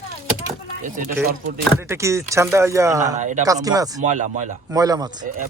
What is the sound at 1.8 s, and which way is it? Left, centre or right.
Speech, centre.